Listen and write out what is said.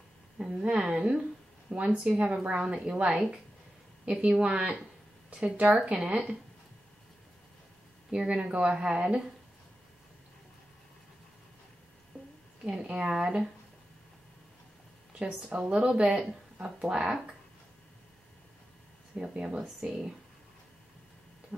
And then once you have a brown that you like, if you want to darken it, you're going to go ahead and add just a little bit of black. So you'll be able to see.